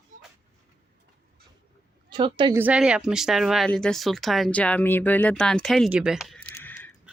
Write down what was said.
Çok da güzel yapmışlar Valide Sultan Camii, böyle dantel gibi.